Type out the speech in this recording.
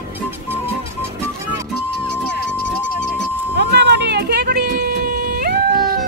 엄마 머리에 개구리.